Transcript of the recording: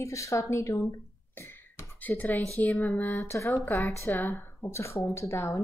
Lieve schat, niet doen. Zit er eentje hier met mijn tarotkaart op de grond te douwen.